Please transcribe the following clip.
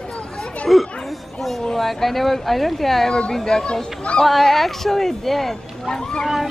It was cool. Like I don't think I ever been that close. Oh, I actually did one time.